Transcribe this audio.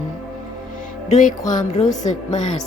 ด้วยความรู้สึกมหัศ